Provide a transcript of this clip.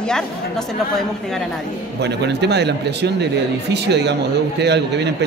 No se lo podemos negar a nadie. Bueno, con el tema de la ampliación del edificio, digamos, usted algo que viene.